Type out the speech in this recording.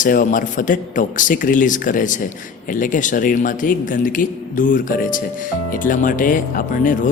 સેવા મારફતે toxic release કરે છે, એટલે કે શરીરમાંથી ગંદકી દૂર કરે છે. એટલા માટે આપણને રોજ.